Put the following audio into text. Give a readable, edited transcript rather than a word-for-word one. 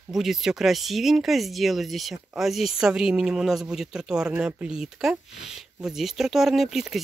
Будет все красивенько. Сделаю здесь. А здесь со временем у нас будет тротуарная плитка. Вот здесь тротуарная плитка.